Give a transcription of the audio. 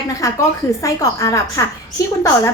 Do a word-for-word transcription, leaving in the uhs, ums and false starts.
นะคะก็คือไส้กรอกอาหรับค่ะ ที่คุณต่อและ